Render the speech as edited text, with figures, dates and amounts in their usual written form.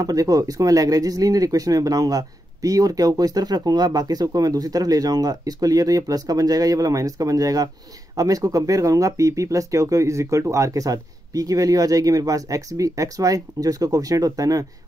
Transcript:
पर देखो इसको मैं Lagrange's linear equation में बनाऊंगा, पी और क्यू को इस तरफ रखूंगा, बाकी सबको मैं दूसरी तरफ ले जाऊंगा। इसको लिए तो ये प्लस का बन जाएगा, ये वाला माइनस का बन जाएगा। अब मैं इसको कंपेयर करूंगा P P plus Q Q is equal to R के साथ। पी की वैल्यू आ जाएगी मेरे पास x B x Y, जो इसका कोफिशिएंट होता है ना,